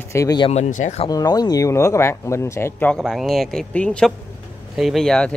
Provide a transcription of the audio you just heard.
Thì bây giờ mình sẽ không nói nhiều nữa các bạn, mình sẽ cho các bạn nghe cái tiếng sub. Thì bây giờ thì.